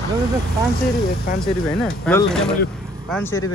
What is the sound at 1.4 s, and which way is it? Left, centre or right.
Speech, centre.